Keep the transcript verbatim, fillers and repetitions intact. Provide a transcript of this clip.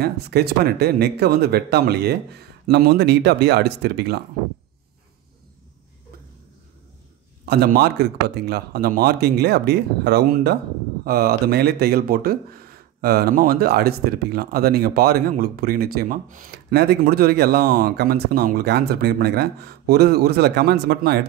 Sketch பண்ணிவிட்டு நெக்கை வந்து வெட்டாமலேயே நம்ம வந்து நீட்டாக அப்படியே அடித்து திருப்பிக்கலாம். அந்த மார்க் இருக்குது பார்த்தீங்களா, அந்த மார்க்கிங்லேயே அப்படியே ரவுண்டாக அது மேலே தையல் போட்டு நம்ம வந்து அடித்து திருப்பிக்கலாம். அதை நீங்கள் பாருங்கள், உங்களுக்கு புரியும் நிச்சயமாக. நேற்றுக்கு முடிஞ்ச வரைக்கும் எல்லா கமெண்ட்ஸ்க்கும் நான் உங்களுக்கு ஆன்சர் பண்ணி பண்ணிக்கிறேன். ஒரு ஒரு சில கமெண்ட்ஸ் மட்டும் நான் எடுத்து